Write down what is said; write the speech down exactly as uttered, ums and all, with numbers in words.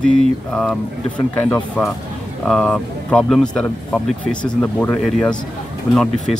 The um, different kind of uh, uh, problems that the public faces in the border areas will not be faced.